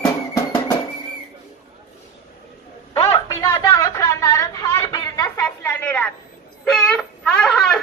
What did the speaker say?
Bu binada oturanların hər birinə səslənirəm. Siz hal-hazırda